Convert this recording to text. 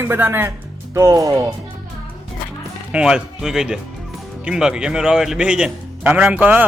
બધાને. તો હું હાલ તું કહી દે, કેમ બાકી કેમેરો આવે એટલે બેસી જાય. રામ રામ કહ.